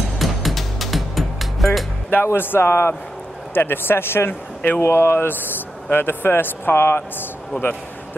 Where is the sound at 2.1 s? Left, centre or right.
Left.